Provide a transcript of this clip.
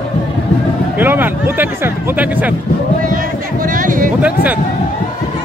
Philomena, u tem ki seta, u ten ki seta. U ten ki seta.